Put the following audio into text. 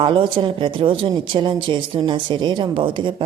ఆలోచనలు ప్రతిరోజు నిశ్చలం చేస్తూ నా శరీరం భౌతిక.